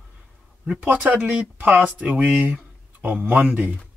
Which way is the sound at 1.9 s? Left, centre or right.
Right.